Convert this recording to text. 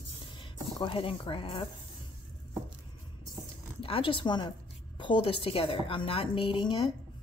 Go ahead and grab. I just want to pull this together. I'm not kneading it.